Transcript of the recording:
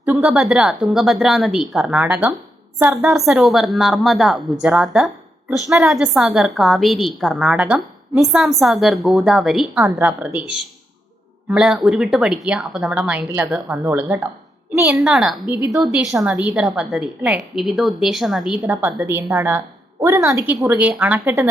തുംഗഭദ്ര നദി കർണാടകം. സർദാർ സരോവർ നർമ്മദ ഗുജറാത്ത്. കൃഷ്ണരാജസാഗർ കാവേരി കർണാടകം. നിസാം സാഗർ ഗോദാവരി ആന്ധ്രാപ്രദേശ്. നമ്മൾ ഉരുവിട്ട് പഠിക്കുക, അപ്പോൾ നമ്മുടെ മൈൻഡിൽ അത് വന്നോളും കേട്ടോ. ഇനി എന്താണ് വിവിധോദ്ദേശ നദീതട പദ്ധതി അല്ലേ? വിവിധോദ്ദേശ നദീതട പദ്ധതി എന്താണ്? ഒരു നദിക്ക് കുറുകെ അണക്കെട്ട്